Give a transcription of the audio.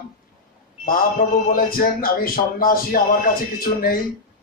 মহাপ্রভু বলেছেন আমি সন্ন্যাসী, আমার কাছে কিছু নেই।